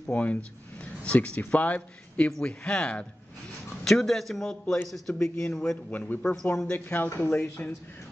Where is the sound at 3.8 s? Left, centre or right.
Centre.